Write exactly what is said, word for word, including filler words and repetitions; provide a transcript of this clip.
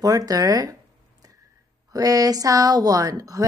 Porter. 회사원.